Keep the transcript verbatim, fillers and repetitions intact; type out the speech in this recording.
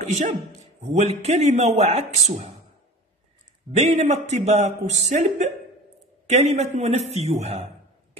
الإيجاب هو الكلمة وعكسها، بينما الطباق السلب كلمة ونفيها.